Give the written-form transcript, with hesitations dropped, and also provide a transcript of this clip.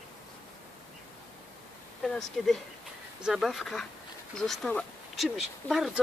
Teraz, kiedy zabawka została czymś bardzo